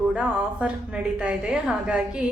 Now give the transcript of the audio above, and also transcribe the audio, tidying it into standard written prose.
ಕೂಡ ಆಫರ್ ನಡೀತಾ ಇದೆ. ಹಾಗಾಗಿ.